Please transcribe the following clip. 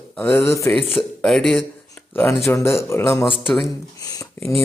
അതായത് face ID കാണിച്ചുകൊണ്ട് ഉള്ള മസ്റ്ററിങ് ഇനി.